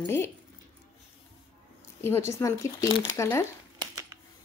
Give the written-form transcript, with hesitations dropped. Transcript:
ఇవి వచ్చేసి మనకి పింక్ కలర్.